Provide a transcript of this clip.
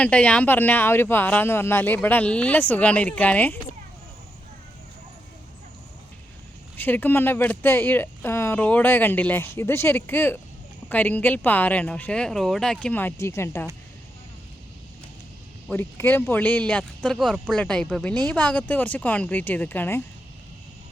കേട്ടോ ഞാൻ പറഞ്ഞ ആ ഒരു പാറ എന്ന് പറഞ്ഞാൽ ഇവിടെ നല്ല സുഖമാണ് ഇരിക്കാൻ. ശരിക്കും പറഞ്ഞാൽ ഇവിടുത്തെ ഈ റോഡ് കണ്ടില്ലേ, ഇത് ശരിക്ക് കരിങ്കൽ പാറയാണ്. പക്ഷേ റോഡാക്കി മാറ്റിക്കണ്ട, ഒരിക്കലും പൊളിയില്ല, അത്രയ്ക്ക് ഉറപ്പുള്ള ടൈപ്പ്. പിന്നെ ഈ ഭാഗത്ത് കുറച്ച് കോൺക്രീറ്റ് ചെയ്തിരിക്കുകയാണ്.